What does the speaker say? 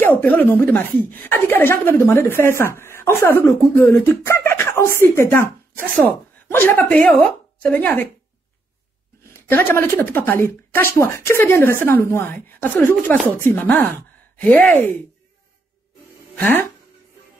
Qui a opéré le nombril de ma fille. A dit qu'il y a des gens qui vont me demander de faire ça. On fait avec le truc, on cite tes dents. Ça sort. Moi, je n'ai pas payé, oh. C'est venu avec. Thérèse Chamalo, tu ne peux pas parler. Cache-toi. Tu fais bien de rester dans le noir. Hein, parce que le jour où tu vas sortir, maman. Hey! Hein?